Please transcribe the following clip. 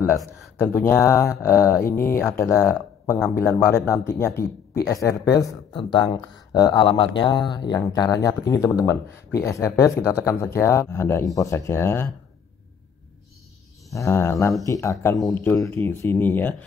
Tentunya ini adalah pengambilan wallet nantinya di PSRBase. Tentang alamatnya yang caranya begini teman-teman. PSRBase kita tekan saja, Anda import saja. Nah, nanti akan muncul di sini ya.